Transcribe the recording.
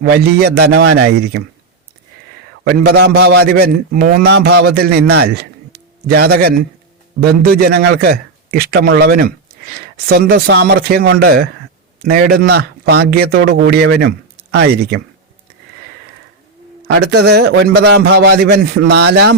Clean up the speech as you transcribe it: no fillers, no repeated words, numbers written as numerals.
വലിയ ധനവാനായിരിക്കും. ഒൻപതാം ഭാവാധിപൻ മൂന്നാം ഭാവത്തിൽ നിന്നാൽ ജാതകൻ ബന്ധുജനങ്ങൾക്ക് ഇഷ്ടമുള്ളവനും സ്വന്തം സാമർഥ്യം കൊണ്ട് നേടുന്ന ഭാഗ്യത്തോടു കൂടിയവനും ആയിരിക്കും. അടുത്തത് ഒൻപതാം ഭാവാധിപൻ നാലാം